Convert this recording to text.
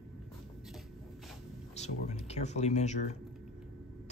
So we're going to carefully measure.